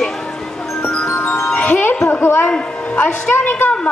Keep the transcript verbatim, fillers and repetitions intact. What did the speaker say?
હે ભગવાન, અષ્ટાનિકા.